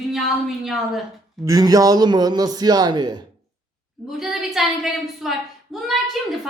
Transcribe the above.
Dünyalı münyalı. Dünyalı mı? Nasıl yani? Burada da bir tane kalem kutusu var. Bunlar kimdi?